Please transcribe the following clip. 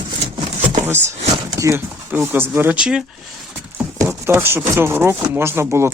Ось такі пилкозбирачі. От так, щоб цього року можна було.